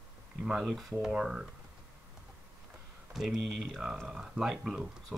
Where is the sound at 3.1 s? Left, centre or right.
Centre.